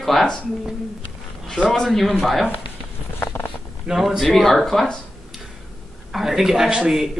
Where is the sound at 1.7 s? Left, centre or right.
Centre.